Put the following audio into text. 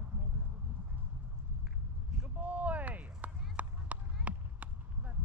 Good boy.